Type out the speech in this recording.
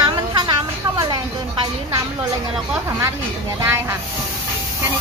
ถ้าน้ำมันเข้ามาแรงเกินไปหรือน้ำมันล้นอะไรเงี้ยเราก็สามารถหลีกตรงเนี้ยได้ค่ะ แค่นี้